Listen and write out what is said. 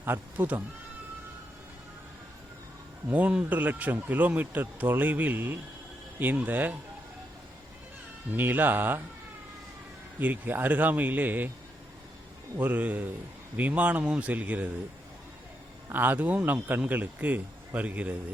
அற்புதம். 3 லட்சம் கிலோமீட்டர் தொலைவில் இந்த நிலா இருக்கு. அருகாமையிலே ஒரு விமானமும் செல்கிறது. அதுவும் நம் கண்களுக்கு வருகிறது.